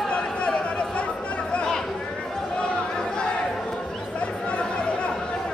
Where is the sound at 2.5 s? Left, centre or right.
Centre.